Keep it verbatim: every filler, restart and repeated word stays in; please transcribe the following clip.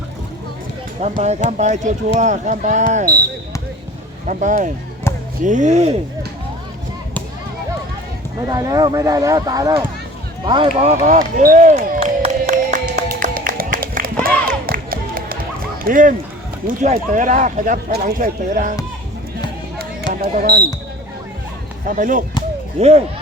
ข้ามไปข้ามไปชัวร์ๆข้ามไป ข้ามไป ดี ไม่ได้แล้วไม่ได้แล้วตายแล้วไปบอกออกดี ทีมหนูช่วยเต๋อนะขยับไปหลังช่วยเต๋อนะ ข้ามไปตะวัน ข้ามไปลูกยิง